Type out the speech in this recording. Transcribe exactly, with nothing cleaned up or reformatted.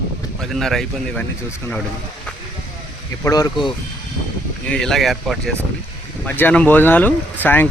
పదిన్నర అయిపోయింది ఇవన్నీ చూసుకున్నాడు. ఇప్పటి వరకు నేను ఇలాగ ఏర్పాటు చేసుకుని మధ్యాహ్నం భోజనాలు, సాయంకాలం.